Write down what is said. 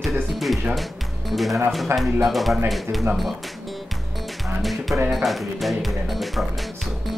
To this equation, you're going to have to find the log of a negative number. And if you put in a calculator, you're going to end up with problems. So